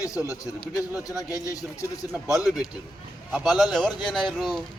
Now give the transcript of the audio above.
British వాళ్ళు వచ్చారు. British వాళ్ళు వచ్చినాక ఏం చేసారు? చిన్న చిన్న బళ్ళు పెట్టారు. ఆ బళ్ళలో ఎవరు జాయిన్ అయ్యారు?